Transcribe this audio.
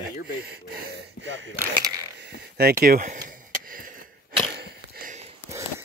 You're basically there. You got through the Thank you.